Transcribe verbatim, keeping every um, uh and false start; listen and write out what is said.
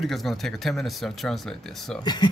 It's going to take ten minutes to translate this, so.